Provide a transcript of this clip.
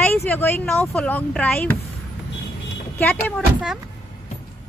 Guys, we are going now for long drive. क्या time हो रहा है सैम?